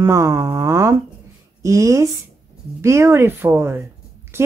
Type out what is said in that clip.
Mom is beautiful.